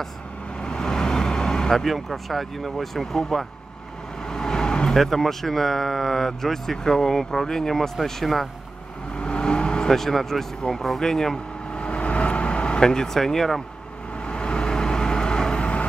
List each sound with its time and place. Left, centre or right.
0.6 s speech: centre
4.3 s vehicle: centre
4.9 s speech: centre
9.1 s vehicle: centre
10.6 s speech: centre
11.8 s vehicle: left; by 13.6 s centre
14.2 s vehicle: centre